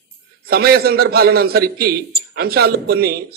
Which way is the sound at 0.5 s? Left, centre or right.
Right.